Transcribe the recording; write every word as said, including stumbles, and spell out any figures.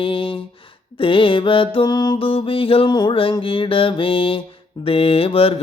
தேவதுந்துபிகள் முழங்கிடவே தேவர்கள்.